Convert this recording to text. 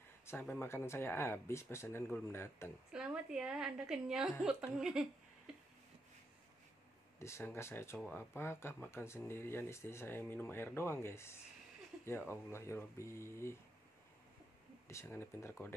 Sampai makanan saya habis, pesanan belum datang. Selamat ya, Anda kenyang utangnya. Disangka saya cowok apakah makan sendirian, istri saya minum air doang guys. Ya Allah ya Rabbi. Disangka pintar kode.